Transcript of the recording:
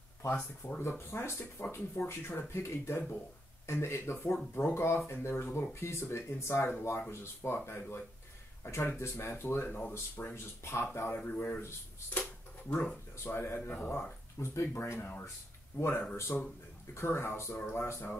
Plastic fork? With a plastic fucking fork, she tried to pick a deadbolt. And the fork broke off, and there was a little piece of it inside, and the lock was just fucked. I tried to dismantle it, and all the springs just popped out everywhere. It was just ruined. So I didn't have a lock. It was big brain hours. Whatever. So the current house, though, our last house.